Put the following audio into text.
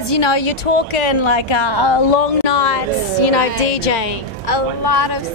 You know, you're talking like long nights, you know, DJing. A lot of